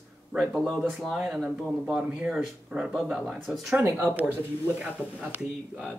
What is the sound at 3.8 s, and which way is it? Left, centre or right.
Speech, right.